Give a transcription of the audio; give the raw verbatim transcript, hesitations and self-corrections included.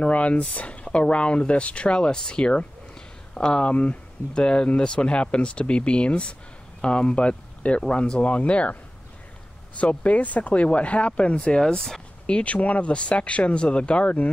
Runs around this trellis here. Um, then this one happens to be beans, um, but it runs along there. So basically what happens is each one of the sections of the garden